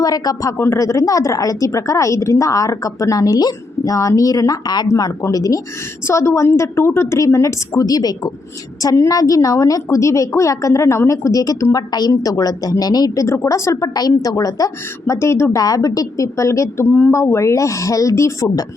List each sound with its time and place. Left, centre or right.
0.0 s speech: left
0.5 s speech: left
4.9 s a woman's voice: left
13.2 s a woman's voice: left
15.5 s a woman's voice: left